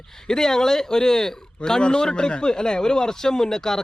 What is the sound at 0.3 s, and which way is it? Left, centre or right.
Speech, centre.